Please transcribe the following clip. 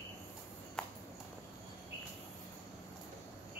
(no speech)